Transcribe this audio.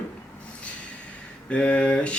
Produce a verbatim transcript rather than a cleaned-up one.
Ee,